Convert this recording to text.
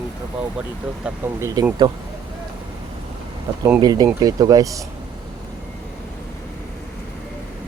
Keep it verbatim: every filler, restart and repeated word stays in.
Trabaho pa dito, tatlong building to. Tatlong building to ito, guys.